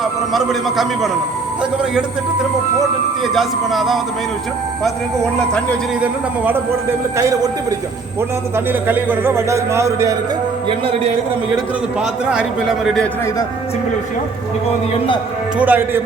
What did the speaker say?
அப்புறம் மறுபடியும் கம்மி பண்ணணும். அதுக்கப்புறம் எடுத்துட்டு திரும்ப போட்டுட்டு தீயை ஜாஸ்தி பண்ணாதான் வந்து மெயின் விஷயம். பார்த்துட்டு ஒன்றில் தண்ணி வச்சுட்டு இது நம்ம வடை போடுற டைமில் கையில் ஒட்டி பிடிக்கும். ஒன்று வந்து தண்ணியில் கழுவி கொடுக்கும். வடை மாவு ரெடியாக இருக்குது, எண்ணெய் ரெடியாக இருக்குது. நம்ம எடுக்கிறது பாத்திரம் அரிப்பு இல்லாமல் ரெடி ஆச்சுன்னா இதுதான் சிம்பிள் விஷயம். இப்போ வந்து எண்ணெய் சூடாகிட்டு.